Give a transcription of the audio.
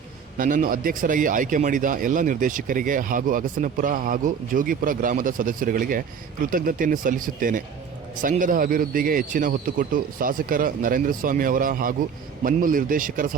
ನನ್ನನ್ನು ಅಧ್ಯಕ್ಷರಾಗಿ ಆಯ್ಕೆ ಮಾಡಿದ ಎಲ್ಲ ನಿರ್ದೇಶಕರಿಗೆ ಹಾಗೂ ಅಗಸನಪುರ ಹಾಗೂ ಜೋಗಿಪುರ ಗ್ರಾಮದ ಸದಸ್ಯರುಗಳಿಗೆ ಕೃತಜ್ಞತೆಯನ್ನು ಸಲ್ಲಿಸುತ್ತೇನೆ. ಸಂಘದ ಅಭಿವೃದ್ಧಿಗೆ ಹೆಚ್ಚಿನ ಒತ್ತು ಕೊಟ್ಟು ಶಾಸಕರ ನರೇಂದ್ರ ಸ್ವಾಮಿ ಅವರ ಹಾಗೂ ಮನ್ಮುಲ್ ನಿರ್ದೇಶಕರ.